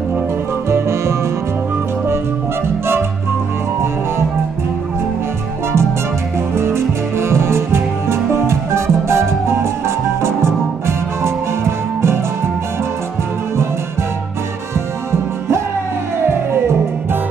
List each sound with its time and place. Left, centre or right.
0.7 s music: right
6.5 s music: right